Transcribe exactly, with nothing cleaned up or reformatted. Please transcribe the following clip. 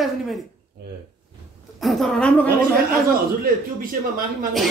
छु नि मैले। तर राम्रो काम आज हजुरले त्यो विषयमा माफी माग्नु।